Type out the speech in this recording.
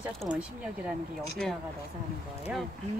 하셨던 원심력이라는 게 여기다가 넣어서 하는 거예요? 네.